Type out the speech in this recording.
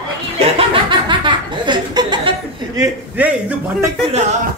ஏய், இது பட்டக்குடா.